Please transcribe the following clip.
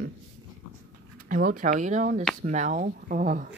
I will tell you though, the smell, oh.